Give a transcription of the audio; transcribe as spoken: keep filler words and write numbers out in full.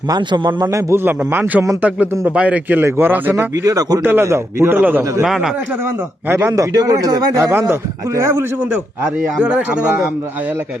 মান সম্মান মানে বুঝলাম না, মান সম্মান থাকলে তোমরা বাইরে কেলে ঘর আছে না? ভিডিওটা করে হোটেলে যাও, হোটেলে যাও। না না, একসাথে বান্ধো। হ্যাঁ বান্ধ, ভিডিও করে হ্যাঁ বান্ধ। পুলিশ, হ্যাঁ, পুলিশে ফোন দাও। আরে আমরা আমরা আমরা এলাকায়।